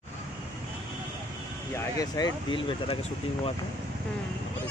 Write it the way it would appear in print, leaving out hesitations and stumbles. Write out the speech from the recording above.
ये आगे साइड दिल बेचारा का शूटिंग हुआ था। और।